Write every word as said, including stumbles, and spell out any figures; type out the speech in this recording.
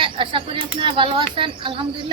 আশা করি আপনারা ভালো আছেন। আলহামদুলিল্লাহ।